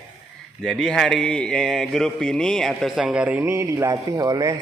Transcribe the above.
Jadi hari grup ini atau sanggar ini dilatih oleh